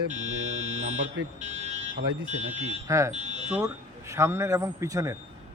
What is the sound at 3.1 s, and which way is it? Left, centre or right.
Speech, right.